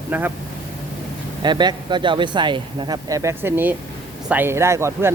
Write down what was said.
นะครับ แอร์แบ็กก็จะเอาไปใส่นะครับแอร์แบ็กเส้นนี้ใส่ได้ก่อนเพื่อน